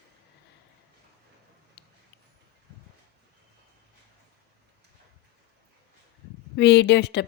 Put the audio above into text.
Video.